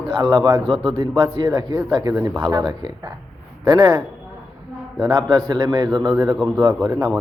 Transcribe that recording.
আল্লাহ পাক যতদিন বাঁচিয়ে রাখে তাকে জানি ভালো রাখে, তাই না? যেমন আপনার ছেলে মেয়ের জন্য যেরকম দোয়া করেন, আমার।